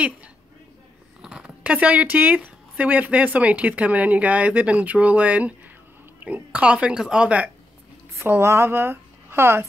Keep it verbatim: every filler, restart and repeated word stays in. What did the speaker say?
Teeth. Can I see all your teeth? See, we have, they have so many teeth coming in, you guys. They've been drooling and coughing because all that saliva. Huh?